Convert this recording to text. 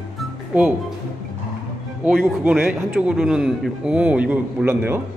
오, 이거 그거네. 한쪽으로는, 오, 이거 몰랐네요.